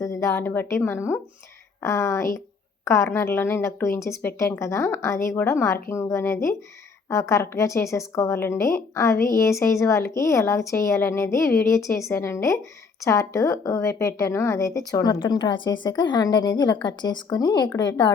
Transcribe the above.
దాన్ని బట్టి మనము ఈ కార్నర్లోనే ఇందాక 2 ఇంచెస్ పెట్టాం కదా, అది కూడా మార్కింగ్ అనేది కరెక్ట్గా చేసేసుకోవాలండి. అవి ఏ సైజు వాళ్ళకి ఎలా చేయాలనేది వీడియో చేశానండి, చార్ట్ పెట్టాను, అదైతే చూడండి. మొత్తం డ్రా చేసాక హ్యాండ్ అనేది ఇలా కట్ చేసుకుని ఇక్కడ డాట్.